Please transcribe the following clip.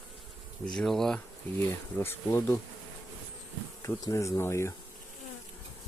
Бджола є, розплоду тут не знаю.